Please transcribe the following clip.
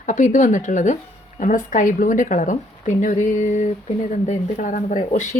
അപ്പോൾ ഇത് വന്നിട്ടുള്ളത് നമ്മുടെ സ്കൈ ബ്ലൂവിന്റെ കളറും പിന്നെ ഇതെന്ത് കളറാന്ന് പറയുക, ഒഷി.